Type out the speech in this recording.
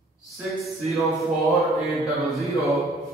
604800.